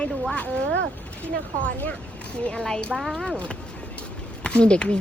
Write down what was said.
ให้ดูว่า เออ ที่นครเนี่ยมีอะไรบ้าง มีเด็กวิ่ง